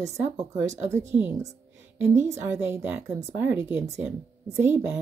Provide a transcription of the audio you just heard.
The sepulchres of the kings. And these are they that conspired against him: Zabad